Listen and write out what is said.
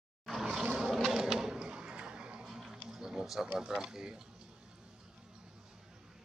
ខ្ញុំសក់បាន 5K។